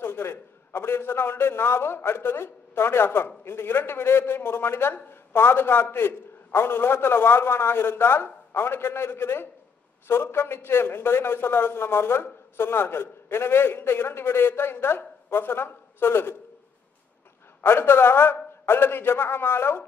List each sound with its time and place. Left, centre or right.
0.0 s a man's voice: left
17.6 s a man's voice: left